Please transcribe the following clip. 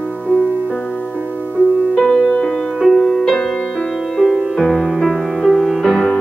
(no speech)